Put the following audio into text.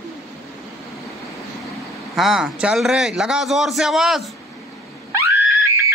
हाँ चल रे, लगा जोर से आवाज।